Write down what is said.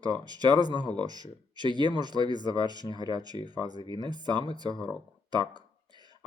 То ще раз наголошую, чи є можливість завершення гарячої фази війни саме цього року? Так.